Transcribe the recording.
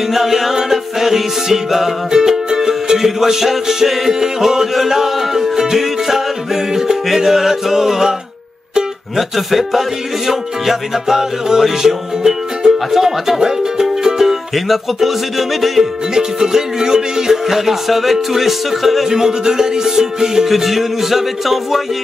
N'as rien à faire ici-bas. Tu dois chercher au-delà du Talmud et de la Torah. Ne te fais pas d'illusions, Yahvé n'a pas de religion. Attends, attends. Ouais. Il m'a proposé de m'aider, mais qu'il faudrait lui obéir, car il savait tous les secrets du monde de la soupir que Dieu nous avait envoyés.